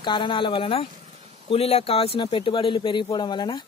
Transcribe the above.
కారణాల వలన, కూలీలకు కావాల్సిన పెట్టుబడులు పెరిగిపోవడం వలన.